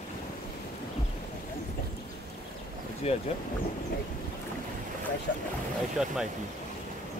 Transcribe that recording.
Yeah, Jeff. Nice shot. Nice shot, Mikey.